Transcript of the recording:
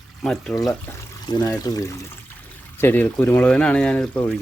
മറ്റുള്ള ഇതിനായിട്ട് ഉപയോഗിക്കും. ചെടികൾ കുരുമുളകിനാണ് ഞാനിപ്പോൾ ഒഴിക്കുന്നത്.